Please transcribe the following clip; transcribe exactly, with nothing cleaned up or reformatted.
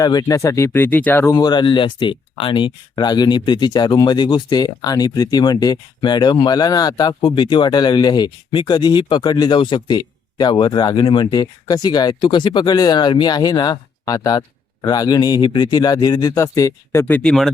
भेटण्यासाठी प्रीतीच्या रूमवर आलेली असते आणि रागिणी प्रीतीच्या रूममध्ये घुसते आणि प्रीती म्हणते, मॅडम, मला ना आता खूप भीती वाटायला लागली आहे, मी कधीही पकडली जाऊ शकते. त्यावर रागिणी म्हणते, कशी काय, तू कशी पकडली जाणार, मी आहे ना. आता रागिणी ही प्रीतीला धीर देत असते, तर प्रीती म्हणत.